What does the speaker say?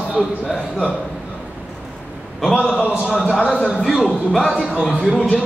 لا احذر. فماذا قال الله سبحانه وتعالى؟ فانفروا ثبات أو انفروا.